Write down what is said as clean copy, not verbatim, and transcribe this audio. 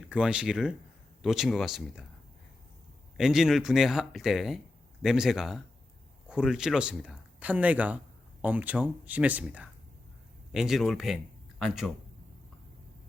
교환 시기를 놓친 것 같습니다. 엔진을 분해할 때 냄새가 코를 찔렀습니다. 탄내가 엄청 심했습니다. 엔진 오일팬 안쪽.